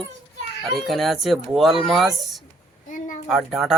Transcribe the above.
আর এখানে আছে বোয়াল মাছ আর ডাঁটা।